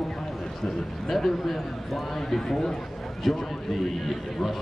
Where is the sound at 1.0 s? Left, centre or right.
Centre.